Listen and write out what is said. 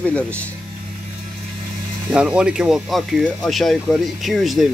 Yani 12 volt aküyü aşağı yukarı 200 devir.